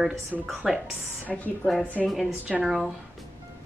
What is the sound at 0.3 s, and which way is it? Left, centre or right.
Speech, centre.